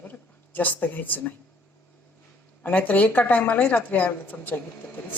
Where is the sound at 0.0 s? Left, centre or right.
Left.